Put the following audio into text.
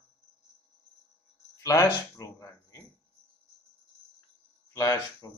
Flash programming.